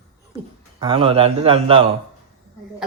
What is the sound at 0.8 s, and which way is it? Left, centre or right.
A man's voice, centre.